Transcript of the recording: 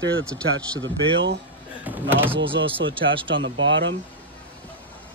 There that's attached to the bale. Nozzle is also attached on the bottom.